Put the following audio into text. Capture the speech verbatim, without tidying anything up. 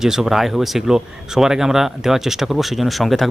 যেসব রায় হবে সেগুলো সবার আগে আমরা দেওয়ার চেষ্টা করবো, সেই জন্য সঙ্গে থাকবেন।